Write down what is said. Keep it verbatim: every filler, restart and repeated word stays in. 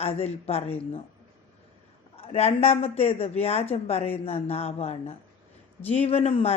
അതിൽ പറയുന്നു. രണ്ടാമത്തേത് വ്യാജം പറയുന്ന നാവാണ്. ജീവനും.